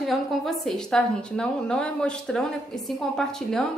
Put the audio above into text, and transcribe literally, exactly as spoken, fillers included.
Com vocês, tá, gente? Não, não é mostrando, e sim compartilhando.